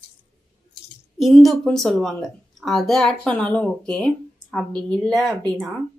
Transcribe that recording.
இந்துப்புன்னு சொல்லுவாங்க, அதை ஆட் பண்ணாலும் ஓகே. அப்படி இல்லை அப்படின்னா